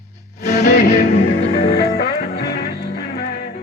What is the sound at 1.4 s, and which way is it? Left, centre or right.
Music, left.